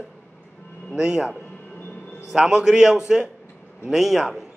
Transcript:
નહીં આવે. સામગ્રી આવશે? નહીં આવે.